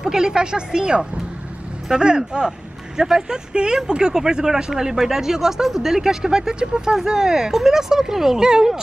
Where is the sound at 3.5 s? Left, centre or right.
Right.